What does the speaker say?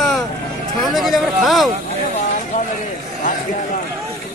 छाँव में के लिए खाओ।